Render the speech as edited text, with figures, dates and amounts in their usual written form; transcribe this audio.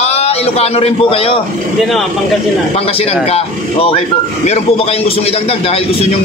Ah, Ilocano rin po kayo. Hindi naman, Pangasinan. Pangasinan ka. Okay po. Meron po ba kayong gustong idagdag dahil gusto nyong